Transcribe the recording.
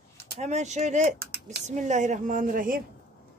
Hemen şöyle Bismillahirrahmanirrahim.